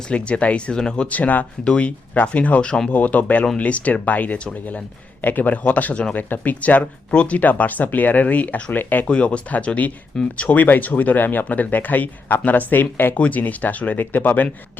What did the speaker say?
League জেতা এই সিজনে হচ্ছে না। 2, রাফিনহাও সম্ভবত ব্যালন লিস্টের বাইরে চলে গেলেন। একেবারে হতাশাজনক একটা পিকচার। প্রতিটা বার্সা প্লেয়ারেরই আসলে একই অবস্থা। যদি ছবি বাই ছবি ধরে আমি আপনাদের দেখাই, আপনারা সেম একই জিনিসটা আসলে দেখতে পাবেন।